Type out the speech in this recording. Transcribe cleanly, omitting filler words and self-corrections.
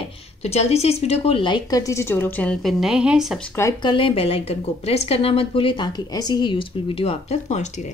तो जल्दी से इस वीडियो को लाइक कर दीजिए, जो लोग चैनल पर नए हैं सब्सक्राइब कर लें, बेल आइकन को प्रेस करना मत भूलिए ताकि ऐसी ही यूजफुल वीडियो आप तक पहुंचती रहे।